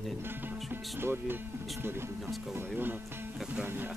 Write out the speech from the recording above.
Нашей истории, истории Буйнакского района, как ранее.